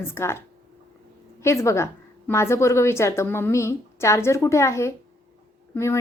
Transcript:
संस्कार. हेच बघा, माझं पोरगं विचारतं, "मम्मी, चार्जर कुठे आहे?" मी.